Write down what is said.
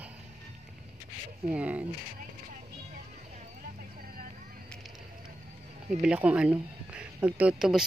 Ayan. Bibili akong ano. Magtutubos.